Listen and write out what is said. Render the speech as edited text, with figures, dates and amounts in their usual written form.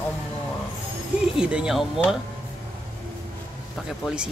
Omul. Idenya Omul pakai polisi.